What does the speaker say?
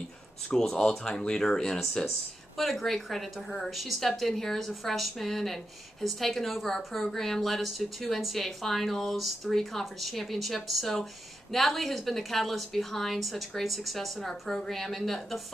School's all-time leader in assists. What a great credit to her. She stepped in here as a freshman and has taken over our program, led us to 2 NCAA finals, 3 conference championships. So Natalie has been the catalyst behind such great success in our program, and the